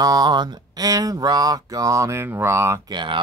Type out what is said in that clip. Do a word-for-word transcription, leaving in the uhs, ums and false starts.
On and rock on and rock out.